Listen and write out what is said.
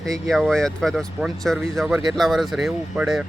થઈ ગયા હોય અથવા તો સ્પોન્સર વિઝા ઉપર કેટલા વર્ષ રહેવું પડે.